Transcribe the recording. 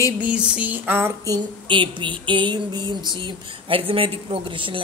B C are in AP. എയും ബിയും സിയും അരിത്തമാറ്റിക് പ്രോഗ്രഷനിൽ.